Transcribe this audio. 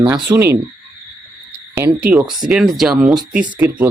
নাসুনিন antioxidant যা মস্তিষ্কের।